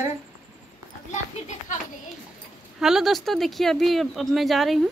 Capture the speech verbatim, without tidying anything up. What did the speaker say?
Hello दोस्तों, देखिए अभी अब मैं जा रही हूँ।